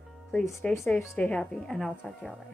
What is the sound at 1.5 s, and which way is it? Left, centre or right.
Speech, centre.